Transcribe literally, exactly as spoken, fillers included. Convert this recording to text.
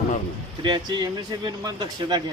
तर याची M S C B पण दक्षता घ्या.